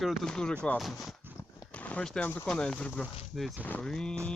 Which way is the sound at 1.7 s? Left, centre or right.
Centre.